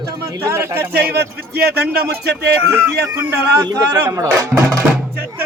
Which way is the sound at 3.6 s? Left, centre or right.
Right.